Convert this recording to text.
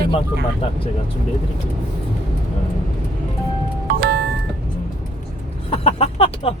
만큼만 딱 제가 준비해 드릴게요.